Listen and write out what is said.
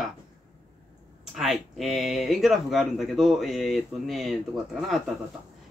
はい。円グラフがあるんだけど、どこだったかな。あったあったあった。